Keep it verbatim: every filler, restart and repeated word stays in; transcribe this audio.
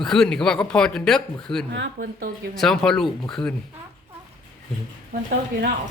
มื่อคืนนี่ก็ว่าก็พอจนเด็กเมื่อคืนนี่ อ้าฝนตกอยู่ สองพ่อลูกเมื่อคืน ฝนตกอยู่เนาะ.